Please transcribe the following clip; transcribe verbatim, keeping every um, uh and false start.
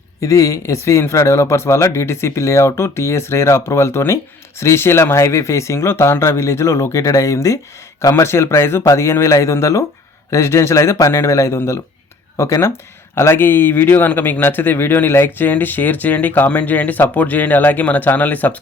ఇది SV infra developers వాళ్ళ DTCP layout, TS RERA అప్రూవల్తోని Srisailam highway ఫేసింగ్లో తాండ్రా విలేజ్లో లొకేటెడ్ అయ్యింది. కమర్షియల్ ప్రైస్ పదిహేను వేల ఐదు వందలు, రెసిడెన్షియల్ అయితే పన్నెండు వేల ఐదు వందలు, ఓకేనా? అలాగే ఈ వీడియో కనుక మీకు నచ్చితే వీడియోని లైక్ చేయండి, షేర్ చేయండి, కామెంట్ చేయండి, సపోర్ట్ చేయండి. అలాగే మన ఛానల్ని సబ్స్క్రైబ్.